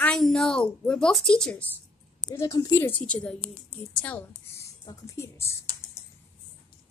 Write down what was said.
I know. We're both teachers. You're the computer teacher, though. You tell them about computers.